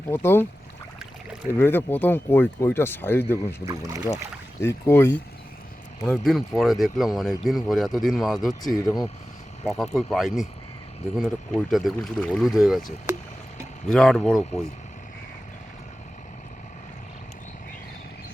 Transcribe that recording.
প্রথম এই ভেড়িতে প্রথম কই, কইটা সাইজ দেখুন শুধু বন্ধুরা। এই কই অনেকদিন পরে দেখলাম, অনেকদিন পরে, এতদিন মাছ ধরছি এরকম পাকা কই পাইনি। দেখুন এটা কইটা দেখুন শুধু হলুদ হয়ে গেছে, বিরাট বড় কই।